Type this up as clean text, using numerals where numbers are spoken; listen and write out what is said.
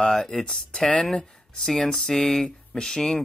It's 10 CNC machine.